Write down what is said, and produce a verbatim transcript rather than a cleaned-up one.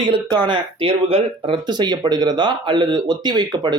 கல்லூரிகளுக்கான தேர்வுகள் ரத்து செய்யப்படுகிறதா அல்லது ஒத்தி வைக்கப்படுகிறதா?